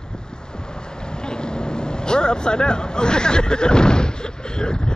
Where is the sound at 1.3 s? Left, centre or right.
Left.